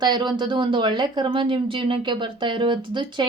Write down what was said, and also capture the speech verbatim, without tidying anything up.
ಇರುವಂಥದ್ದು. ಒಂದು ಒಳ್ಳೆ ಕರ್ಮ ನಿಮ್ಮ ಜೀವನಕ್ಕೆ ಬರ್ತಾ ಇರುವಂಥದ್ದು.